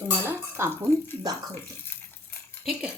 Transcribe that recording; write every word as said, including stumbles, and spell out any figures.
तुम्हाला कापून दाखवते. ठीक आहे.